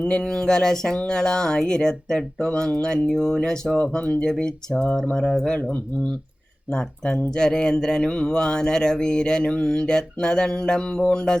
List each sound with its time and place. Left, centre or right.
0.2 s speech: centre
3.8 s speech: left
6.7 s speech: centre